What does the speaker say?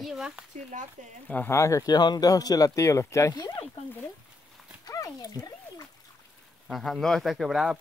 Chilate. Ajá, que aquí son de esos chilatillos los que hay. Aquí no hay cangrejo. Ah, en el río. Ajá, no, está quebrada.